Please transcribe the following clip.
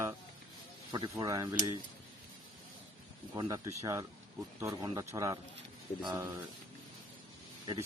44 Rayabili Gonda Tushar Uttor Gondachorar.